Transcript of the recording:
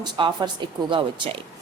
Offers ఎక్కువగా వచ్చాయి.